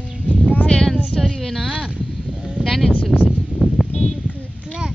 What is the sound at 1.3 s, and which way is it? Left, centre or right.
Speech, centre.